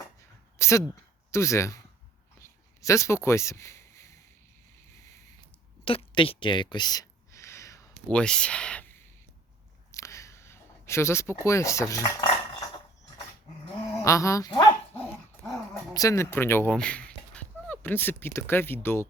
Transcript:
Все дуже. Заспокойся. Так таке якось. Ось. Що, заспокоївся вже? Ага. Це не про нього. Ну, в принципі, таке відео.